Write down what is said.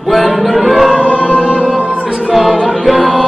When the roll is called up.